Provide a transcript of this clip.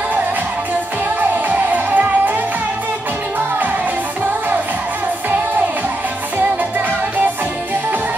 Good feeling. 달듯 말듯 give me more. Smooth, smooth sailing. 스며들게.